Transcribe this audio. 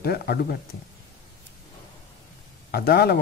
අඩු පැත්තෙන්. අදාළ.